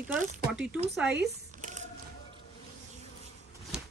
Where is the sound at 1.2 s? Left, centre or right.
Right.